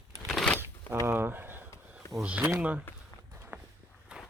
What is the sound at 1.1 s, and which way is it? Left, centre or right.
Speech, right.